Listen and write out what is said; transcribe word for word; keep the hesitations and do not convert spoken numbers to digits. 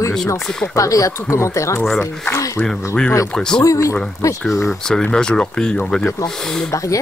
Oui, non, c'est pour parer à tout commentaire. Hein, voilà. Oui, non, mais oui, oui, en principe. Oui, oui, voilà. Donc, euh, c'est l'image de leur pays, on va dire. Les barrières.